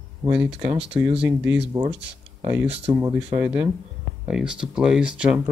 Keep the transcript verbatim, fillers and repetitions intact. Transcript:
When it comes to using these boards, I used to modify them. I used to place jumper.